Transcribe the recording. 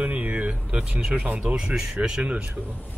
这里的停车场都是学生的车。